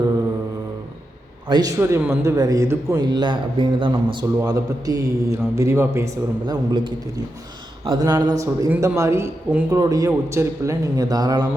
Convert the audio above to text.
ஐஸ்வர்யம் வந்து வேறு எதுக்கும் இல்லை அப்படின்னு தான் நம்ம சொல்லுவோம். அதை பற்றி நான் விரிவாக பேச விரும்பலை, உங்களுக்கே தெரியும். அதனால தான் சொல்கிறேன், இந்த மாதிரி உங்களுடைய உச்சரிப்பில் நீங்கள் தாராளமாக.